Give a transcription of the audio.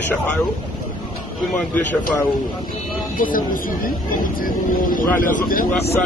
Chèf a yo, pou mande chèf a yo pou rale.